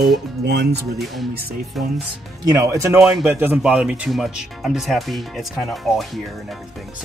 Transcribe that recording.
Ones were the only safe ones. You know, it's annoying, but it doesn't bother me too much. I'm just happy it's kind of all here and everything.